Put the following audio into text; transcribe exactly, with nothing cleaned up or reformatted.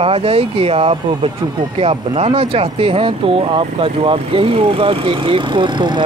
कहा जाए कि आप बच्चों को क्या बनाना चाहते हैं, तो आपका जवाब यही होगा कि एक को तो मैं।